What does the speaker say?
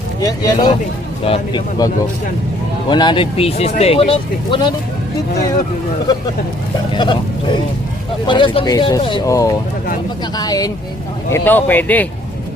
Yellow. Plastic bag oh. 100 pieces to eh. 100 dito yun. Yan oh. 100 Parehas lang pesos. yata eh. Oo. Pagkakain. Ito pwede.